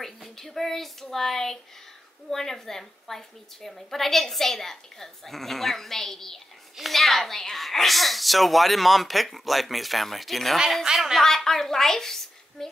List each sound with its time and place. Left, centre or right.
0.0 s a woman's voice: centre
10.9 s a woman's voice: centre
11.2 s speech: centre